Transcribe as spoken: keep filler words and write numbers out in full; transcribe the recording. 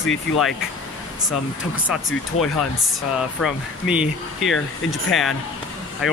If you like some tokusatsu toy hunts uh, from me here in Japan. I